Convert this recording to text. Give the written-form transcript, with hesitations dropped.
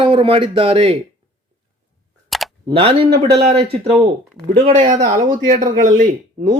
ಅವರು ಮಾಡಿದ್ದಾರೆ. ನಾನಿನ್ನ ಬಿಡಲಾರೆ ಚಿತ್ರವು ಬಿಡುಗಡೆಯಾದ ಹಲವು ಥಿಯೇಟರ್ಗಳಲ್ಲಿ 100.